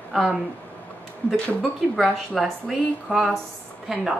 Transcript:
The Kabuki brush, lastly, costs $10.